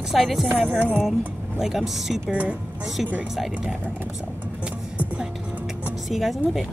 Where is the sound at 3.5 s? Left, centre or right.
Centre.